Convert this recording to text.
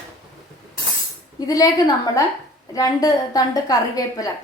ഇതിലേക്ക് നമ്മൾ 2 തണ്ട് കറിവേപ്പില.